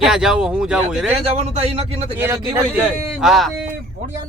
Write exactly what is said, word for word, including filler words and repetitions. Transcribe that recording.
ક્યાં જાવું, હું જાવું, ત્યાંથી ક્યાં જવાનું થાય એ નક્કી નથી. એ નક્કી નથી. દીવાઈ જાય. હા. ભોળિયા.